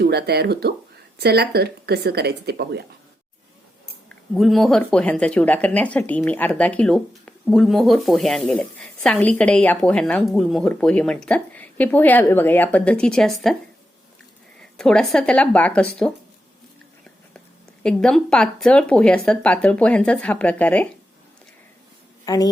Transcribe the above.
चिवडा तयार होतो. चला तर कसं करायचं ते पाहूया. गुलमोहर पोह्यांचा चिवडा करण्यासाठी मी अर्धा किलो गुलमोहर पोहे आणलेले आहेत. सांगलीकडे या पोह्यांना गुलमोहर पोहे म्हणतात. हे पोहे बघा या पद्धतीचे असतात. थोडासा त्याला बाक असतो. एकदम पातळ पोहे असतात. पातळ पोह्यांचाच हा प्रकार आहे. आणि